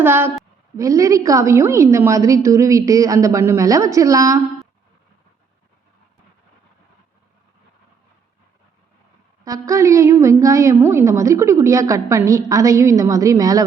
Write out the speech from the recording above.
வெள்ளரிக்காவையும் இந்த மாதிரி துருவிட்டு அந்த பன்னு மேலே வச்சிடலாம். தக்காளியையும் வெங்காயமும் இந்த மாதிரி குட்டி குட்டியாக கட் பண்ணி அதையும் இந்த மாதிரி மேலே.